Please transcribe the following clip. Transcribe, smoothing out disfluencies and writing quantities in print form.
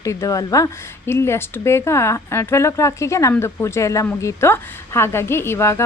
ಇದ್ದವು ಅಲ್ವಾ, ಇಲ್ಲಿ ಅಷ್ಟು ಬೇಗ 12 ಓ ಕ್ಲಾಕಿಗೆ ನಮ್ಮದು ಪೂಜೆ ಎಲ್ಲ ಮುಗೀತು. ಹಾಗಾಗಿ ಇವಾಗ.